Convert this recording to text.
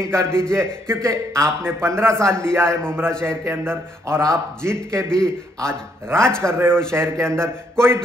कर दीजिए, क्योंकि आपने 15 साल लिया है मुंब्रा शहर के अंदर और आप जीत के भी आज राज कर रहे हो शहर के अंदर। कोई।